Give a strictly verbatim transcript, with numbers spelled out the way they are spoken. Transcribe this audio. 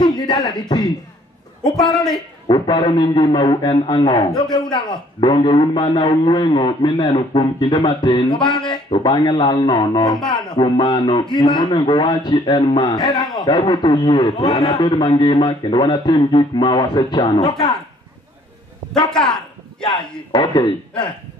Kiny ni dala ni kiny. Uparo ni Uparo ni ngimau en ang'o? Donge un ang'o? Donge un mana ong'weng'o mineno kuom kinde matin, To bang'e to bang'e lal nono. Kuom mano. Kuom mano, Gima- gima onego wachi en ma: En ang'o? Ka Ruoth oyie, to wanabed mangima kendo wanatim gik ma wasechano. To kar. To kar. Yaye. Okay. Eh.